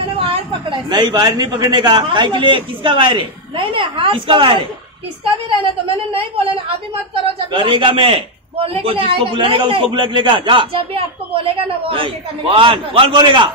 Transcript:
मैंने वायर पकड़ा है। नहीं, वायर नहीं पकड़ने का। काय के लिए? किसका वायर है? नहीं, हाथ किसका वायर है? किसका भी रहने तो मैंने नहीं बोला ना, अभी मत करो। जब करेगा मैं। बोलने के लिए आएगा, जिसको बुलाने का उसको बुला के लेगा जा। जब भी आपको बोलेगा ना वो नहीं, आके करने का। कौन कौन बोलेगा?